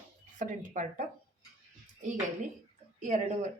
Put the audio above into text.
Front part. ಈಗ ಇಲ್ಲಿ ಎರಡು.